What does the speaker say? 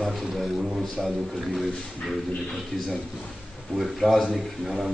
Znate da je u Novom Sadu kad igra Vojvodina i Partizan uvek praznik, naravno.